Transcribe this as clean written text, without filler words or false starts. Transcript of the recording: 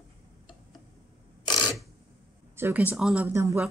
So you can see all of them work.